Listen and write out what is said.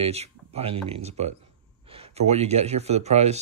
by any means, but for what you get here for the price,